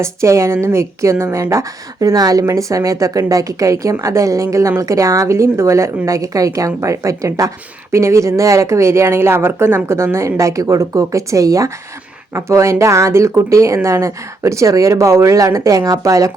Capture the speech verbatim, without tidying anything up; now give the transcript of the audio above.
Rest ചെയ്യാനൊന്നും വെക്കുകയൊന്നും വേണ്ട. ഒരു നാല് മണി സമയത്തൊക്കെ ഉണ്ടാക്കി കഴിക്കാം. അതല്ലെങ്കിൽ നമ്മൾക്ക് രാവിലെയും ഇതുപോലെ ഉണ്ടാക്കി കഴിക്കാൻ പറ്റും കേട്ടോ. പിന്നെ വിരുന്നുകാരൊക്കെ വരികയാണെങ്കിൽ അവർക്കും നമുക്കിതൊന്ന് ഉണ്ടാക്കി കൊടുക്കുകയൊക്കെ ചെയ്യാം. അപ്പോൾ എന്റെ ആദിൽക്കുട്ടി എന്താണ് ഒരു ചെറിയൊരു ബൗളിലാണ് തേങ്ങാപ്പാലൊക്കെ.